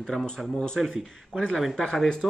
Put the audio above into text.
Entramos al modo selfie. ¿Cuál es la ventaja de esto?